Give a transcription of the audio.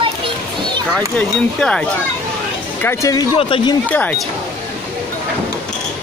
Катя 1-5. Катя ведет 1-5.